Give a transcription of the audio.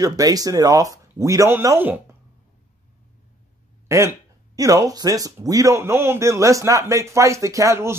You're basing it off, we don't know him. And, you know, since we don't know him, then let's not make fights that casuals